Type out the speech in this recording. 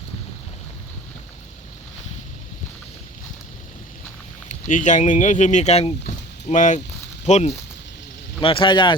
อีกอย่างหนึ่งก็คือมีการ มาพ่น มาฆ่าหญ้า